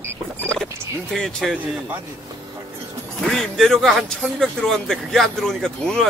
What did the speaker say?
눈탱이 쳐야지. 우리 임대료가 한 1200 들어왔는데 그게 안 들어오니까 돈을.